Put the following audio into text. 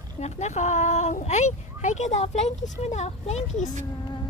Naknakong! Ay! Hi ka daw! Flying kiss mo daw! Flying kiss!